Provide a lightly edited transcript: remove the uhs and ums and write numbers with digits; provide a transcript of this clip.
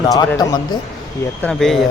ஆட்டம் வந்து எத்தனை பேர்?